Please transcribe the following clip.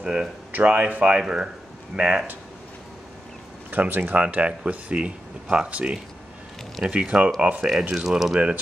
The dry fiber mat comes in contact with the epoxy. And if you cut off the edges a little bit, it's